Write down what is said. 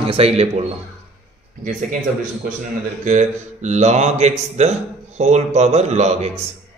இங்கே சைட்லேயே போடலாம். இங்கே second subdivision question என்னது இருக்குது? Log x the whole power log x.